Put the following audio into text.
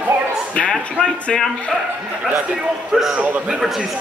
That's right, Sam. That's the official Liberty's.